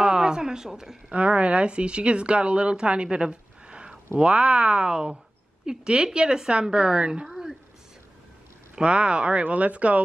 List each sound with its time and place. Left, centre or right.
0.0 s speech: right
1.1 s speech: right
5.7 s a woman's voice: right
8.7 s speech: right
9.4 s speech: right